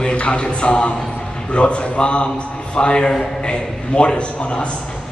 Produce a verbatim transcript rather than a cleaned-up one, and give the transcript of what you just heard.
We encountered some roadside bombs and fire and mortars on us.